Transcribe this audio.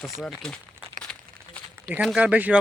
আর কি। এখানকার বেশিরভাগ।